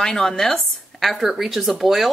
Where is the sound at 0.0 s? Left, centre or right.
Centre.